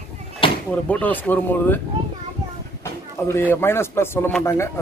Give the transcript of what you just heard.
ஒரு boat house வரும்பொழுது அதோடைய மைனஸ் ப்ளஸ் சொல்ல மாட்டாங்க.